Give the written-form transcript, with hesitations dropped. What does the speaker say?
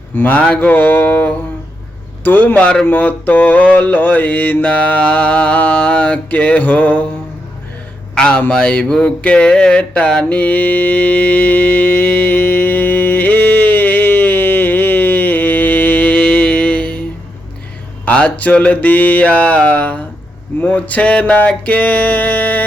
মাগো তোমার মতো লই না কেহ, আমায় বুকে টানি। আঁচল দিয়া মুছে না কে।